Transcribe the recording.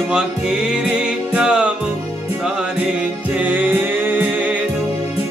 కిరీటము ధరించేను.